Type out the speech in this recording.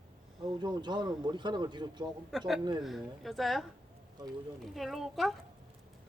아우, 저는 머리카락을 뒤로 쫙 냈네. 여자야? 아, 여자네. 이제 일로 올까?